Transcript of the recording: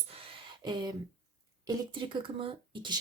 Elektrik akımı iki